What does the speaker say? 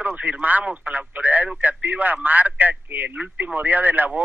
Firmamos con la autoridad educativa marca que el último día de labor.